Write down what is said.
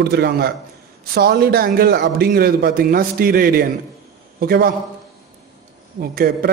கொடுத்துருக்காங்க. Solid angle அப்படிங்கிறது பார்த்தீங்கன்னா ஸ்டீரேடியன். ஓகேவா? ஓகே.